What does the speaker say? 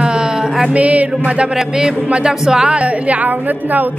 اميل ومدام ربيب ومدام سعاد اللي عاونتنا.